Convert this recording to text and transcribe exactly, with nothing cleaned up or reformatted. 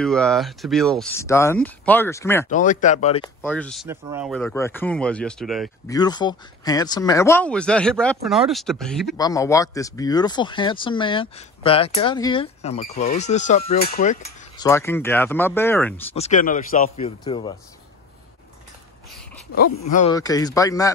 Uh, to be a little stunned. Poggers, come here. Don't lick that, buddy. Poggers is sniffing around where the raccoon was yesterday. Beautiful, handsome man. Whoa, was that hit rapper an artist, a baby? I'm gonna walk this beautiful, handsome man back out here. I'm gonna close this up real quick so I can gather my bearings. Let's get another selfie of the two of us. Oh, oh, okay, he's biting that.